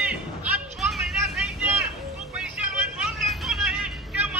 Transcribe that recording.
આ 6 મહિના થઈ ગયા, તું પૈસા આલવાનું નામ લેતો નહીં કે.